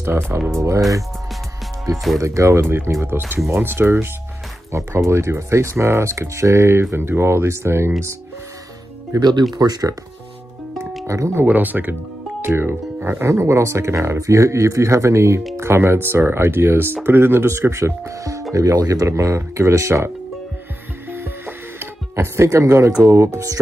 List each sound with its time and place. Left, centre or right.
0.5 s speech: right
2.1 s speech: right
2.6 s speech: right
4.6 s speech: right
9.1 s speech: right
11.1 s speech: right
11.3 s speech: right
12.4 s speech: right
13.3 s speech: right
18.5 s speech: right
21.1 s music: right
23.0 s speech: right